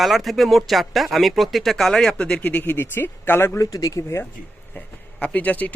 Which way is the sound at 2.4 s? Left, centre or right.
Left.